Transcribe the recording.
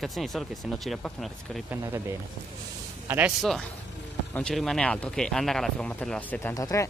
Solo che essendoci le porte non riesco a riprendere bene. Adesso non ci rimane altro che andare alla fermata della 73.